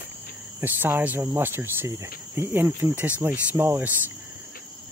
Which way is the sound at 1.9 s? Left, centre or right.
Right.